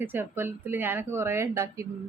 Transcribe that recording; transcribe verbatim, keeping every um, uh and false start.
ചെറുപ്പത്തിൽ ഞാനൊക്കെ കുറേ ഉണ്ടാക്കിയിട്ടുണ്ട്.